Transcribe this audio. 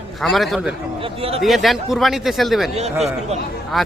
খামারে তুলবেন, দিয়ে দেন কুরবানিতে সেল দেবেন। হ্যাঁ।